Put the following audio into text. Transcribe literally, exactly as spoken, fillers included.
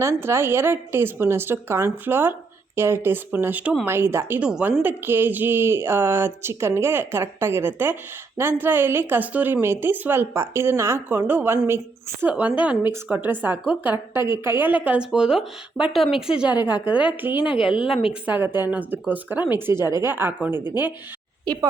ನಂತರ ಎರಡು ಟೀ ಸ್ಪೂನಷ್ಟು ಕಾರ್ನ್ಫ್ಲೋರ್, ಎರಡು ಟೀ ಸ್ಪೂನಷ್ಟು ಮೈದಾ. ಇದು ಒಂದು ಕೆ ಜಿ ಚಿಕನ್ಗೆ ಕರೆಕ್ಟಾಗಿರುತ್ತೆ. ನಂತರ ಇಲ್ಲಿ ಕಸ್ತೂರಿ ಮೇಥಿ ಸ್ವಲ್ಪ ಇದನ್ನು ಹಾಕ್ಕೊಂಡು ಒಂದು ಮಿಕ್ಸ್, ಒಂದೇ ಒಂದು ಮಿಕ್ಸ್ ಕೊಟ್ಟರೆ ಸಾಕು. ಕರೆಕ್ಟಾಗಿ ಕೈಯಲ್ಲೇ ಕಲಿಸ್ಬೋದು, ಬಟ್ ಮಿಕ್ಸಿ ಜಾರಿಗೆ ಹಾಕಿದ್ರೆ ಕ್ಲೀನಾಗಿ ಎಲ್ಲ ಮಿಕ್ಸ್ ಆಗುತ್ತೆ ಅನ್ನೋದಕ್ಕೋಸ್ಕರ ಮಿಕ್ಸಿ ಜಾರಿಗೆ ಹಾಕ್ಕೊಂಡಿದ್ದೀನಿ. ಈ.